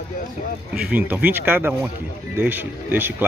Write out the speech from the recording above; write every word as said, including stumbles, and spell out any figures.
Uns vinte, então vinte cada um aqui. Deixe, deixe claro.